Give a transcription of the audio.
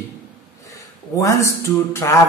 Wants to travel.